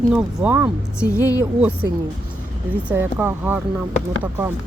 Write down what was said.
Вам цієї осені. Дивіться, яка гарна, ну така.